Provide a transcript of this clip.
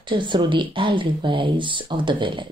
through the alleyways of the village.